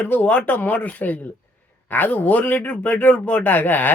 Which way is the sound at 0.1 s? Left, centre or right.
Left.